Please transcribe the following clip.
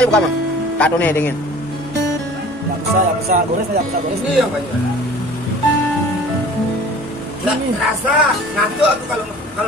Buka, Mang. Tato nih dingin. Ya bisa, ya bisa, gores, ya bisa, gores. Ini yang banyak. Rasa ngantuk aku kalau.